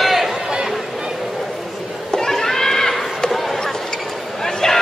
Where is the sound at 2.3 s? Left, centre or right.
Centre.